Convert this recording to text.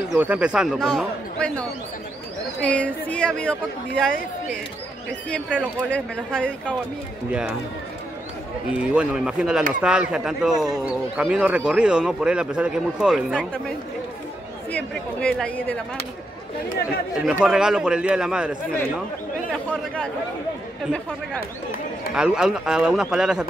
Que está empezando, pues, ¿no? Bueno, sí ha habido oportunidades que siempre los goles me los ha dedicado a mí. Ya. Y bueno, me imagino la nostalgia, tanto camino recorrido, ¿no? Por él, a pesar de que es muy joven, ¿no? Exactamente. Siempre con él ahí de la mano. El mejor regalo por el Día de la Madre, señora, ¿no? El mejor regalo, el mejor regalo. Algunas palabras a